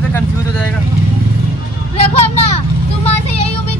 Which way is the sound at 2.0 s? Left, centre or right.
Centre.